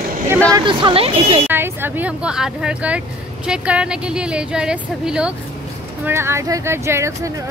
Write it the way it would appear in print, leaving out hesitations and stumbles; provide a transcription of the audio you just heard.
কেমেৰাটো চালে এইটোৱে। गाइस, अभी हमको आधार कार्ड चेक कराने के लिए ले जा रहे सभी लोग। हमारा आधार कार्ड जेरोक्स।